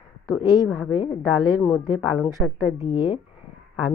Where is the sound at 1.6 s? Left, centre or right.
Centre.